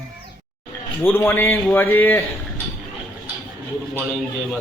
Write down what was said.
Good morning બુઆજી. Good morning, Jay.